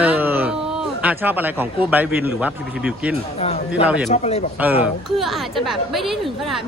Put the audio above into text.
เออ อ่ะชอบอะไรของคู่ไบร์ทวินหรือว่าพีพีบิวกินที่เราเห็น ชอบอะไรแบบ เออ คืออาจจะแบบไม่ได้ถึงขนาด